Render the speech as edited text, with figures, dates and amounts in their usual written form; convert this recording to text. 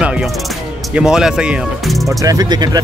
आ गया हूँ। ये माहौल ऐसा ही है यहाँ पे। और ट्रैफिक देखें, ट्रैफिक।